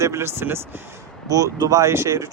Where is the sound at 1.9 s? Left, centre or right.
Right.